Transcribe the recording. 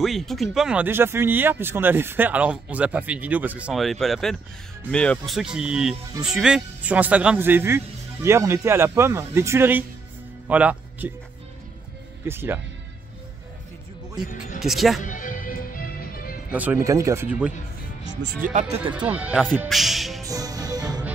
Oui, surtout qu'une pomme, on en a déjà fait une hier puisqu'on allait faire. Alors, on vous a pas fait de vidéo parce que ça en valait pas la peine. Mais pour ceux qui nous suivaient sur Instagram, vous avez vu, hier on était à la pomme des Tuileries. Voilà. Qu'est-ce qu'il a? Qu'est-ce qu'il y a? La souris mécanique, elle a fait du bruit. Je me suis dit, ah peut-être elle tourne. Elle a fait pshhh.